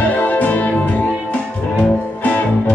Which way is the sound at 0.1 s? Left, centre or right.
Left.